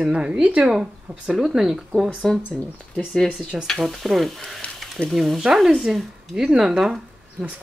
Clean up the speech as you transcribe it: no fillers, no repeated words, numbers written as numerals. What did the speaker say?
На видео абсолютно никакого солнца нет. Если я сейчас открою, подниму жалюзи, видно, да, насколько.